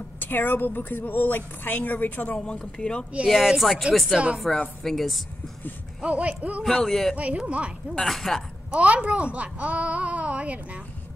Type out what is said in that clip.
Terrible because we're all like playing over each other on one computer. Yeah, it's like Twister, but for our fingers. Oh wait, who am I? Hell yeah. Wait, who am I? Who am I? Oh, I'm blue and black. Oh, I get it now.